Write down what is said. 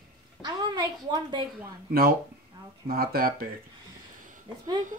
I want to make one big one. Nope. Okay. Not that big. This big?